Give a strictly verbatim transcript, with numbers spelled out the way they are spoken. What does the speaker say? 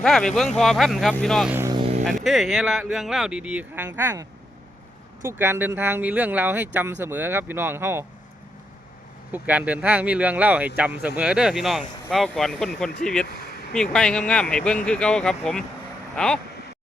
ถ้าไปเบิ้งพอพันธุ์ครับพี่น้อง อันนี้เฮละเรื่องเล่าดีๆข้างทาง ทุกการเดินทางมีเรื่องราวให้จำเสมอครับพี่น้องเฮา ทุกการเดินทางมีเรื่องเล่าให้จำเสมอเด้อพี่น้องเบ้าก่อนคนคนชีวิต มีควายงามๆให้เบิ้งคือเก่าครับผม เอา